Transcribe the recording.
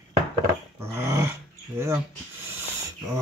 À, thế không?